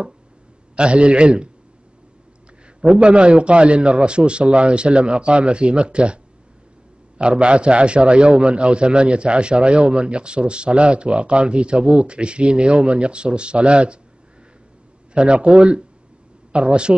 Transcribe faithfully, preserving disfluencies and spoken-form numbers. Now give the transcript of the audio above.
أهل العلم. ربما يقال إن الرسول صلى الله عليه وسلم أقام في مكة أربعة عشر يوما أو ثمانية عشر يوما يقصر الصلاة، وأقام في تبوك عشرين يوما يقصر الصلاة. فنقول الرسول.